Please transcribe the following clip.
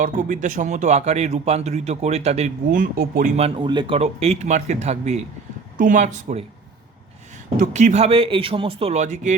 তর্কবিদ্যাসম্মত আকারে রূপান্তরিত করে তাদের গুণ ও পরিমাণ উল্লেখ করো। 8 মার্কের থাকবে, 2 মার্কস করে। তো কিভাবে এই সমস্ত লজিকের